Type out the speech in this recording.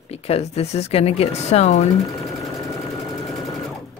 because this is going to get sewn.